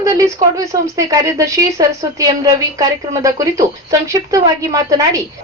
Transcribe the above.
ಸ್ಕಾಡ್ವೆ ಸಂಸ್ಥೆ ಕಾರ್ಯದರ್ಶಿ ಸರಸ್ವತಿ ಎಂ ರವಿ ಕಾರ್ಯಕ್ರಮದ ಕುರಿತು ಸಂಕ್ಷಿಪ್ತವಾಗಿ ಮಾತನಾಡಿ.